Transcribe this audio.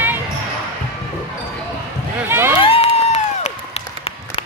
Yes, Zoe.